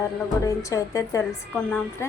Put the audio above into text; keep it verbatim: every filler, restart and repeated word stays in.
గురించి అయితే తెలుసుకుందాం ఫ్రెండ్స్.